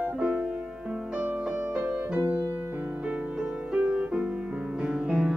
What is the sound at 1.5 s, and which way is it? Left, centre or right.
Music, centre.